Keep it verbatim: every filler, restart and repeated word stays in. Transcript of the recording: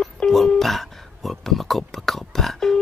Wolpa, Wolpa makopa kopa.